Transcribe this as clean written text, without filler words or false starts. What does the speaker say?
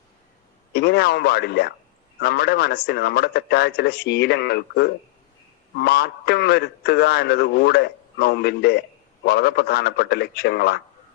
ഇങ്ങനെ ആവാൻ പാടില്ല. നമ്മുടെ മനസ്സിന്, നമ്മുടെ തെറ്റായ ചില ശീലങ്ങൾക്ക് മാറ്റം വരുത്തുക എന്നതുകൂടെ നോമ്പിന്റെ വളരെ പ്രധാനപ്പെട്ട ലക്ഷ്യങ്ങളാണ്.